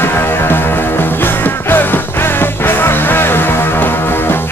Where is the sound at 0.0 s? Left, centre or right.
Left.